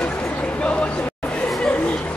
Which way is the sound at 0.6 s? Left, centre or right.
Centre.